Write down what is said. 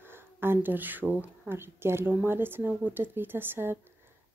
አንድ እርሾ አድርጌያለሁ ማለት ነው ውድ ቤተሰብ።